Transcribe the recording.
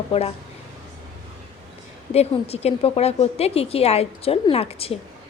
পকোড়া। দেখুন চিকেন পকোড়া করতে কী কী আয়োজন লাগছে।